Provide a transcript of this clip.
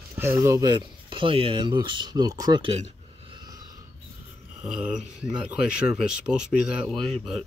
Had a little bit of play in, looks a little crooked. Not quite sure if it's supposed to be that way, but.